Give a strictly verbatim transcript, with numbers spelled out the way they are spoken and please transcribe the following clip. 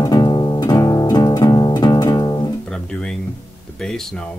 But I'm doing the bass note.